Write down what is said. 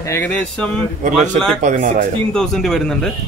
ഏകദേശം 1,16,000 വരുന്നുണ്ട്.